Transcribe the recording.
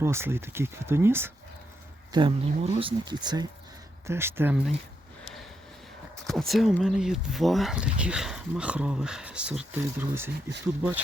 Рослий такий квітоніс, темний морозник, і цей теж темний. А це у мене є два таких махрових сорти, друзі. І тут бачу.